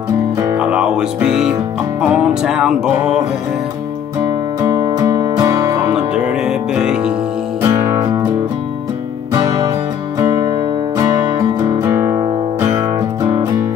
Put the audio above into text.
I'll always be a hometown boy from the dirty bay.